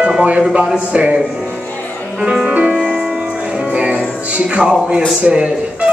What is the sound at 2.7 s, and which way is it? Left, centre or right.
Music, centre.